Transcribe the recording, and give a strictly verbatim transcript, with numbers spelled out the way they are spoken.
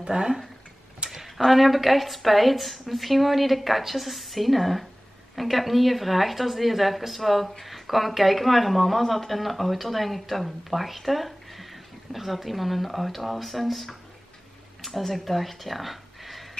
Hè? Oh, nu heb ik echt spijt. Misschien wou die de katjes eens zien, hè. En ik heb niet gevraagd als die eens even wel kwamen kijken. Maar haar mama zat in de auto, denk ik, te wachten. Er zat iemand in de auto alleszins. Dus ik dacht, ja.